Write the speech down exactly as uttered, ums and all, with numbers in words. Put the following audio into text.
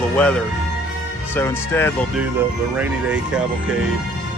The weather. So instead they'll do the, the rainy day cavalcade.